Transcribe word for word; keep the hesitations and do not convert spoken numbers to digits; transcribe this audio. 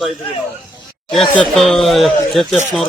K C F K C ಎಫ್ನವರು.